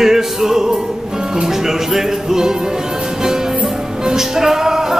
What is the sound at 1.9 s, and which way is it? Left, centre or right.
Music, centre.